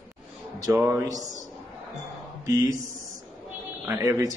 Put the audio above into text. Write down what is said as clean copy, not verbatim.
Joy, peace, and everything.